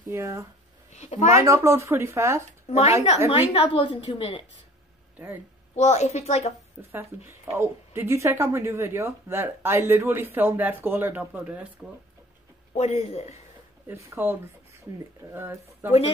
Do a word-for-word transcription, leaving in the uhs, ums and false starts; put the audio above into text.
Yeah. Mine If I uploads pretty fast. And I- and Mine mine we- uploads in two minutes. Dang. Well, if it's like a It's fast. Oh, did you check out my new video that I literally filmed at school and uploaded at school? What is it? It's called uh, something. When